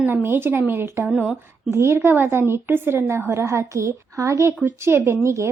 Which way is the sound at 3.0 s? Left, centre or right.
Right.